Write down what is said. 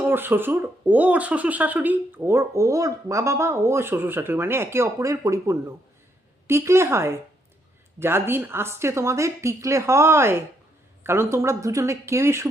ওর শ্বশুর, ও ওর শ্বশুর শাশুড়ি, ওর ওর মা বাবা, ও শ্বশুর শাশুড়ি, মানে একে অপরের পরিপূর্ণ। টিকলে হয়, যা দিন আসছে তোমাদের টিকলে হয়, কারণ তোমরা দুজনে কেউই।